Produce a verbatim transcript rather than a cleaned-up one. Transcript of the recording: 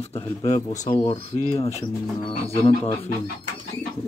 افتح الباب واصور فيه عشان زي ما أنتم عارفين.